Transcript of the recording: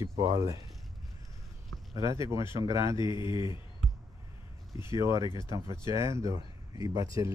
Cipolle. Guardate come sono grandi i fiori che stanno facendo, i baccelli.